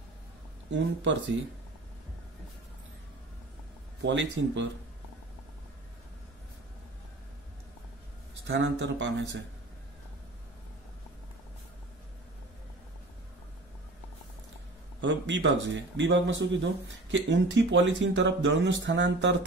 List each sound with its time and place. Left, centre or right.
0.7 s speech: right
4.0 s speech: right
8.5 s speech: right
15.0 s speech: right